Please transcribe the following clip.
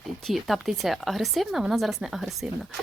Та птиця агресивна, вона зараз не агресивна.